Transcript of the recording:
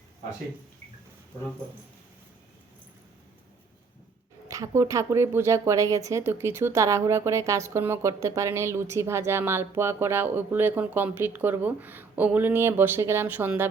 আসি, প্রণাম করো। ঠাকুরের পূজা করে গেছে, তো কিছু তাড়াহুড়া করে কাজকর্ম করতে পারেনি। লুচি ভাজা, মালপোয়া করা, ওগুলো এখন কমপ্লিট করব। ওগুলো নিয়ে বসে গেলাম সন্ধ্যা।